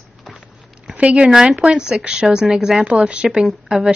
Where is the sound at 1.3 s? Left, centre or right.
Centre.